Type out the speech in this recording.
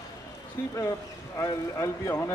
See, I'll be honest.